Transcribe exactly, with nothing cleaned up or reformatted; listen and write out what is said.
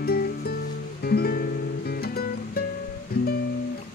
(no speech)